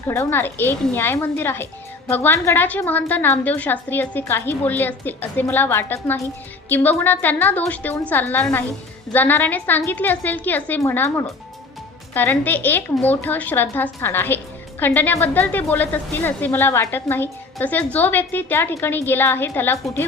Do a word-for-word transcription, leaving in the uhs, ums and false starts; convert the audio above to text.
घडवणारे एक न्याय मंदिर आहे. भगवानगडाचे महंत नामदेव शास्त्री असे काही बोलले असतील असे मला वाटत नाही. किंबहुना त्यांना दोष देऊन चालणार नाही. जाणाऱ्याने सांगितले असेल की असे म्हणा म्हणून, कारण ते एक मोठं श्रद्धास्थान आहे. खंडण्याबद्दल ते बोलत असतील असे मला वाटत नाही. तसेच जो व्यक्ती त्या ठिकाणी गेला आहे त्याला कुठे